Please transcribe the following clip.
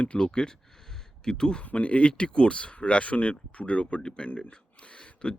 লোকের কিন্তু মানে 80 কোর্স রেশনের ফুডের ওপর ডিপেন্ডেন্ট। তো।